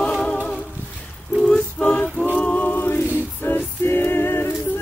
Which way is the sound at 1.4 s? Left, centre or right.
Centre.